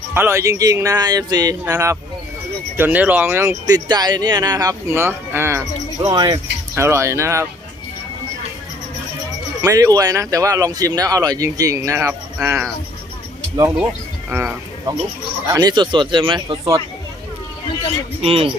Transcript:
อร่อยจริง ๆ นะฮะ FC นะครับ จนได้ลองยังติดใจเนี่ยนะครับเนาะ อร่อย อร่อยนะครับ ไม่ได้อวยนะ แต่ว่าลองชิมแล้วอร่อยจริง ๆ นะครับ ลองดู ลองดู อันนี้สดๆใช่ไหม สด อืม